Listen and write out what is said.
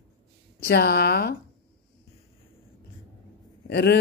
4।